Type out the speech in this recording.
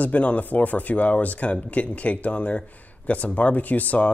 It's been on the floor for a few hours, kind of getting caked on there. We've got some barbecue sauce.